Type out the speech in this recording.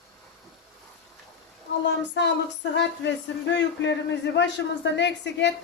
Allah'ım sağlık, sıhhat versin. Büyüklerimizi başımızdan eksik.